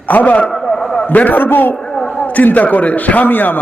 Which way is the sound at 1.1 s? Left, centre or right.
Left.